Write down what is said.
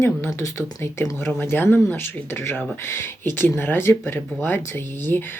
Вона доступна й тим громадянам нашої держави, які наразі перебувають за її